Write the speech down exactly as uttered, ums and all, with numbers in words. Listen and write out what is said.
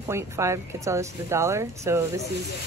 point five quetzales to the dollar. So this is